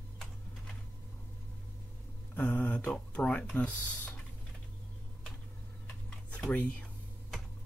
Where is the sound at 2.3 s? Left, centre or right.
Centre.